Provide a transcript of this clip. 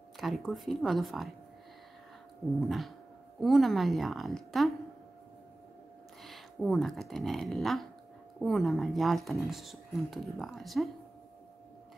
Carico il filo, vado a fare una maglia alta, una catenella, una maglia alta nello stesso punto di base.